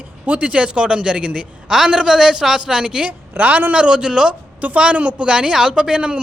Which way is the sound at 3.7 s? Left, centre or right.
Right.